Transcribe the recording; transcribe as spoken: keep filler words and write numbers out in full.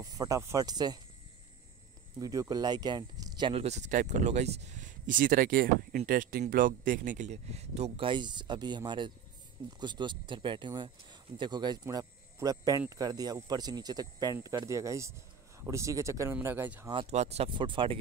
फटाफट से वीडियो को like and channel को सब्सक्राइब कर लो गाइस, इसी तरह के इंटरेस्टिंग ब्लॉग देखने के लिए। तो गाइस अभी हमारे कुछ दोस्त इधर बैठे हुए हैं। देखो गाइस पूरा पूरा पेंट कर दिया, ऊपर से नीचे तक पेंट कर दिया गाइस। और इसी के चक्कर में मेरा गाइस हाथ वाथ सब फुट फाट गया।